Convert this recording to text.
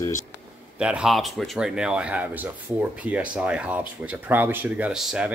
That hob switch right now I have is a 4 PSI hob switch. I probably should have got a 7.